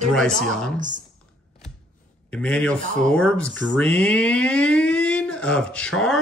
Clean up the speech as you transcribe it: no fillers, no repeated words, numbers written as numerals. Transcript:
Bryce Young. Emmanuel Forbes, green of Charles.